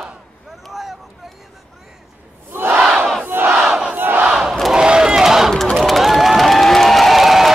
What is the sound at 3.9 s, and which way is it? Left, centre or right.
Battle cry, right.